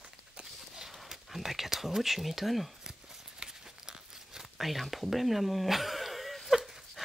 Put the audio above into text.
Ah bah 4 euros, tu m'étonnes. Ah, il a un problème là, mon...